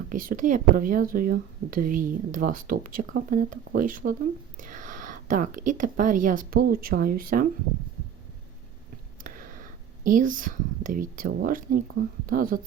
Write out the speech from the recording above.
І сюди я пров'язую два стовпчика, в мене так вийшло. Да? Так, і тепер я сполучаюся із, дивіться уважненько, да, з.